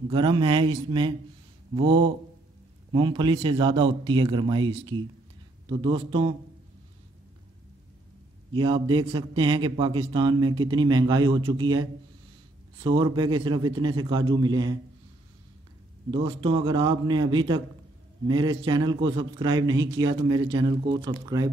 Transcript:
गर्म है इसमें, वो मूंगफली से ज़्यादा होती है गर्माई इसकी। तो दोस्तों ये आप देख सकते हैं कि पाकिस्तान में कितनी महंगाई हो चुकी है। 100 रुपये के सिर्फ इतने से काजू मिले हैं। दोस्तों अगर आपने अभी तक मेरे चैनल को सब्सक्राइब नहीं किया तो मेरे चैनल को सब्सक्राइब।